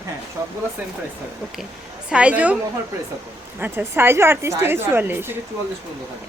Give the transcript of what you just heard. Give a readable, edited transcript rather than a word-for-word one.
হ্যাঁ, সবগুলো same price থাকবে। ওকে, সাইজও অফার প্রাইস আপু। আচ্ছা, সাইজও 38 থেকে 44। থেকে 44 পর্যন্ত থাকবে।